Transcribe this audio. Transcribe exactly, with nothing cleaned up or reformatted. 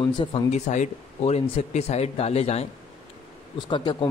कौन से फंगिसाइड और इंसेक्टिसाइड डाले जाएं, उसका क्या।